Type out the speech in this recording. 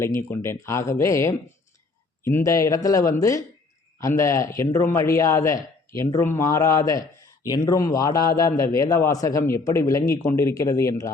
விளங்கி கொண்டேன். ஆகவே இந்த இடத்துல அந்த என்றும் அழியாத, என்றும் மாறாத, என்றும் வாடாத அந்த வேத வாசகம் எப்படி விளங்கி கொண்டிருக்கிறது என்றால்,